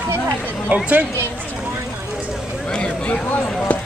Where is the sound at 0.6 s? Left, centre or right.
Right.